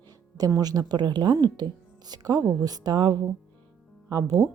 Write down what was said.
де можна переглянути цікаву виставу або